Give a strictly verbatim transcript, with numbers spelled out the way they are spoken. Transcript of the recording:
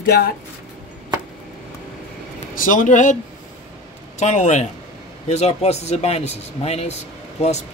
Got cylinder head, tunnel ram. Here's our pluses and minuses. Minus, plus,